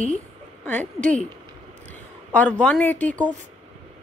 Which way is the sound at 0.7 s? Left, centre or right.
Centre.